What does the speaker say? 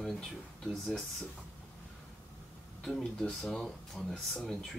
22S 2200, on a 128.